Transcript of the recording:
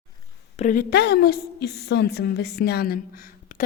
Привітаємось із сонцем весняним.